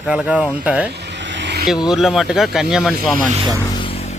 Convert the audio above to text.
రకాలుగా ఉంటాయి. ఈ ఊర్లో మట్టుగా కన్యామణి స్వామి అంటే స్వామి.